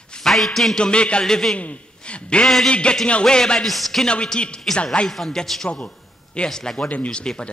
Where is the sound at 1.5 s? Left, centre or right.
Left.